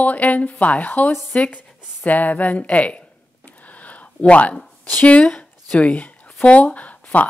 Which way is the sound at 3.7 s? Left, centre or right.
Left.